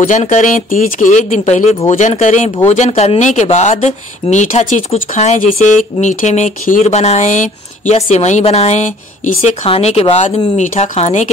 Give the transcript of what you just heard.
भोजन करें। तीज के एक दिन पहले भोजन करें। भोजन करने के बाद मीठा चीज कुछ खाएं, जैसे मीठे में खीर बनाएं या सेवई बनाएं। इसे खाने के बाद, मीठा खाने के।